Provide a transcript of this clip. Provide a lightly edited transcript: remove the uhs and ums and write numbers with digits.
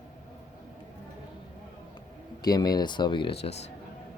Gmail hesabı gireceğiz.